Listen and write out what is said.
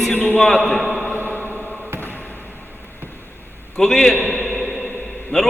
Цінувати. Коли народ